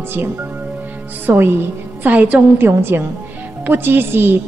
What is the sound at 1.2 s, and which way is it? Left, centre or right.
A woman's voice, right.